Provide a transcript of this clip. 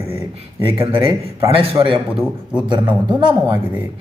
ಏಕೆಂದರೆ ಪ್ರಾಣೇಶ್ವರ ಎಂಬುದು ರುದ್ರನ ಒಂದು ನಾಮವಾಗಿದೆ.